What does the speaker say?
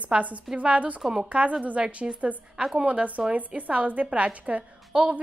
Espaços privados como Casa dos Artistas, acomodações e salas de prática, ou